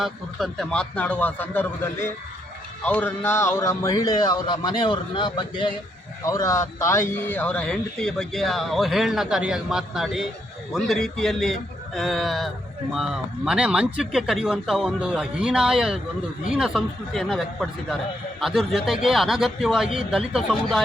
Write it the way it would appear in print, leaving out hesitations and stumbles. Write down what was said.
ಕುರಿತಂತೆ ಮಾತನಾಡುವ ಸಂದರ್ಭದಲ್ಲಿ ಅವರನ್ನು, ಅವರ ಮಹಿಳೆ, ಅವರ ಮನೆಯವ್ರನ್ನ ಬಗ್ಗೆ, ಅವರ ತಾಯಿ, ಅವರ ಹೆಂಡತಿ ಬಗ್ಗೆ ಅವಹೇಳನಕಾರಿಯಾಗಿ ಮಾತನಾಡಿ ಒಂದು ರೀತಿಯಲ್ಲಿ ಮನೆ ಮಂಚಕ್ಕೆ ಕರೆಯುವಂಥ ಒಂದು ಹೀನಾಯ, ಒಂದು ಹೀನ ಸಂಸ್ಕೃತಿಯನ್ನು ವ್ಯಕ್ತಪಡಿಸಿದ್ದಾರೆ. ಅದರ ಜೊತೆಗೆ ಅನಗತ್ಯವಾಗಿ ದಲಿತ ಸಮುದಾಯ.